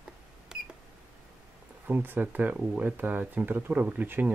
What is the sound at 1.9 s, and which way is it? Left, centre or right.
Speech, right.